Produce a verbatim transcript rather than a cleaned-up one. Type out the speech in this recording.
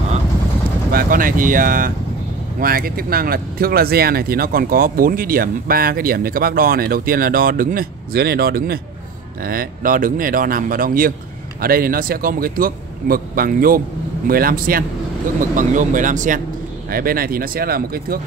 Đó. Và con này thì à, ngoài cái chức năng là thước laser này thì nó còn có bốn cái điểm, ba cái điểm để các bác đo này. Đầu tiên là đo đứng này, dưới này đo đứng này. Đấy, đo đứng này, đo nằm và đo nghiêng. Ở đây thì nó sẽ có một cái thước mực bằng nhôm mười lăm xăng ti mét, thước mực bằng nhôm mười lăm xăng ti mét. Đấy, bên này thì nó sẽ là một cái thước.